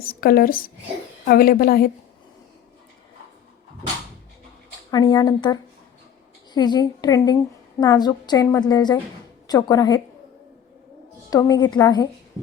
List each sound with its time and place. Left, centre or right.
0.0 s a woman's voice: left
4.9 s a woman's voice: centre
11.3 s a woman's voice: centre